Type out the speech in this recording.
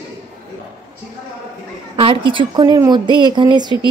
আর কিছুক্ষণের মধ্যেই এখানে।